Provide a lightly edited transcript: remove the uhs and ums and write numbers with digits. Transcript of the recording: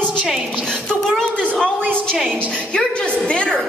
Changed. The world is always changed. You're just bitter.